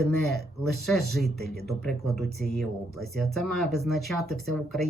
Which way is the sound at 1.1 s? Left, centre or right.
Centre.